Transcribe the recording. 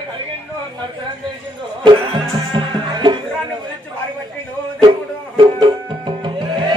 కలిగిండు, నర్సనం చేసిండు, గుర్రాన్ని గురించి వారి పట్టిండు దేవుడు.